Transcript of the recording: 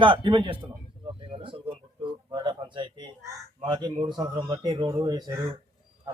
Demand చేస్తున్నాం. పుట్టు బరడ పంచాయతీ మాకి 3 సంవత్సరం బట్టి రోడ్డు వేశారు.